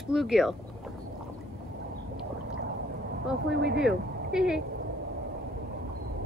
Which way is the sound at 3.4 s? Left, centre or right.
Right.